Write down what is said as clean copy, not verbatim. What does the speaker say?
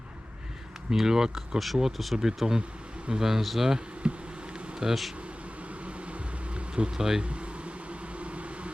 Mi lekko szło, to sobie tą węzę też tutaj.